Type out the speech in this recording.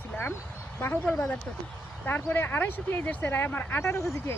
ছিলাম বাহুবল বাজার থেকে। তারপরে 250 পেঁয়াজের সেরায় আমার 18 কেজি পেঁয়াজ।